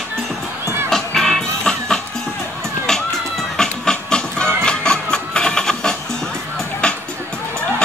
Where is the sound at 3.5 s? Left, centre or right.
Centre.